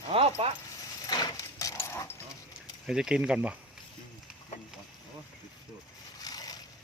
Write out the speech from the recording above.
อ๋อปะ เราจะกินก่อนบ่ กินก่อนโอ้สุด